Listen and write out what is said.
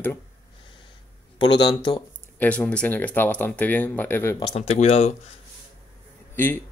Por lo tanto, es un diseño que está bastante bien, es bastante cuidado y